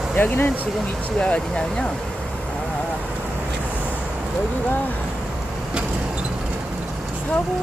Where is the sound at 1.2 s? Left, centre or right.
Centre.